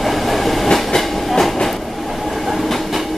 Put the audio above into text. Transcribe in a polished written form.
(no speech)